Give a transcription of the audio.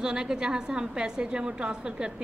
होना कि जहाँ से हम पैसे जो है वो ट्रांसफ़र करते।